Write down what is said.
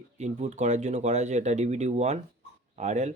Input করার জন্য করা হয়েছে। এটা DVD 1 RL।